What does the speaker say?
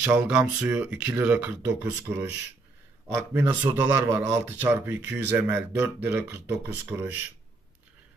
Şalgam suyu 2 lira 49 kuruş. Akmina sodalar var 6 çarpı 200 ml 4 lira 49 kuruş.